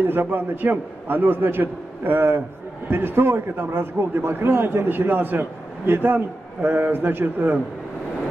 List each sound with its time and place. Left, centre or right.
0.0 s a man's voice: right